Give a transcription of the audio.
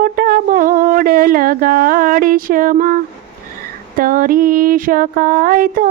Board લગાડીશમાં. તરી શકાય તો.